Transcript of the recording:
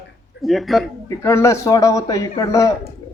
एक तर तिकडलं सोडावं तर इकडलं.